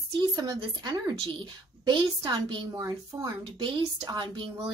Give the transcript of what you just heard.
See some of this energy based on being more informed, based on being willing.